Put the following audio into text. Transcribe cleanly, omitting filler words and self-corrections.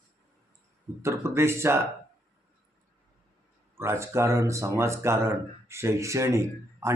उत्तर प्रदेशच्या राजकारण, समाजकारण, शैक्षणिक आणि